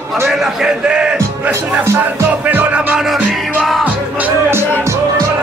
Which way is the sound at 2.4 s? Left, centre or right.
Right.